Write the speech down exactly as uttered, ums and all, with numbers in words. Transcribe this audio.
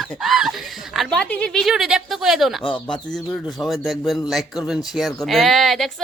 আর বাতিজির ভিডিওটি দেখতে কয়ে দাও না। ও, বাতিজির ভিডিও সবাই দেখবেন, লাইক করবেন, শেয়ার করবেন। হ্যাঁ, দেখছো।